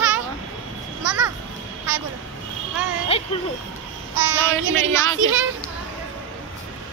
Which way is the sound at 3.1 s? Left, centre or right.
Centre.